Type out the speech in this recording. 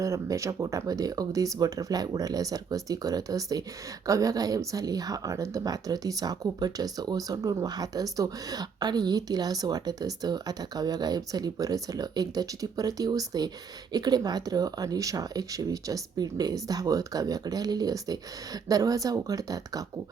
रम्याच्या पोटामध्ये अगदीच बटरफ्लाय उडाल्यासारखंच ती करत असते. काव्या गायब झाली हा आनंद मात्र तिचा खूपच जास्त ओसंडून वाहत असतो आणि तिला असं वाटत असतं, आता काव्या गायब झाली बरं झालं, एकदाची ती परत येऊच नाही. इकडे मात्र अनिशा 120च्या स्पीडनेच धावत काव्याकडे आलेली असते. दरवाजा उघडतात काकू.